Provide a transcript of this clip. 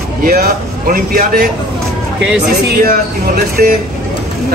Ya, Olimpiade. KLCC. Malaysia, Timor Leste.